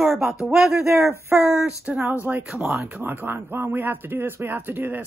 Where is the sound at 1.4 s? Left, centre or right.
Centre.